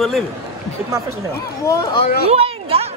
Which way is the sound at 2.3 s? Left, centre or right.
Centre.